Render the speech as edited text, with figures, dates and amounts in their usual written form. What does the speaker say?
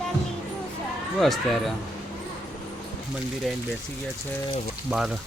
બસ ત્યારે મંદિરે આવીને બેસી ગયા છે બહાર.